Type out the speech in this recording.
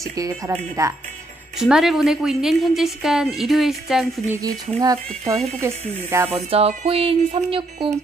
시길 바랍니다. 주말을 보내고 있는 현재 시간 일요일 시장 분위기 종합부터 해보겠습니다. 먼저 코인 360.